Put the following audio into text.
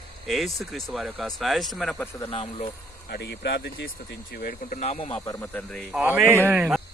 యేసుక్రీస్తు వారి యొక్క శ్రేష్టమైన పరిశుద్ధ నామంలో అడిగి ప్రార్థించి స్తుతించి వేడుకుంటున్నాము మా పరమ తండ్రి. ఆమేన్.